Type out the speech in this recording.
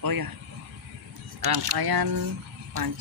Oh ya, rangkaian.